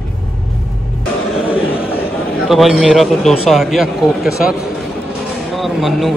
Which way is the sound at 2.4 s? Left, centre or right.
Centre.